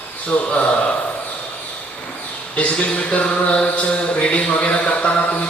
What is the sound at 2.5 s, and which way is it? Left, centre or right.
A man's voice, left.